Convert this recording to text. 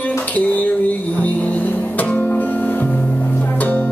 Carry me.